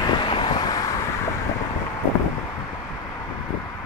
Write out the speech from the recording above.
(no speech)